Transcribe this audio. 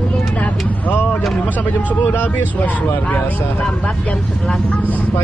Udah habis. Oh, jam 5 sampai jam 10 udah habis. Wah, luar biasa. Lambat jam 11.